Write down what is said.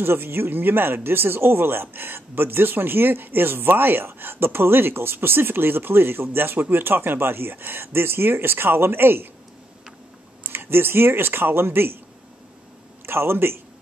Of humanity. This is overlap. But this one here is via the political, specifically the political. That's what we're talking about here. This here is column A. This here is column B. Column B.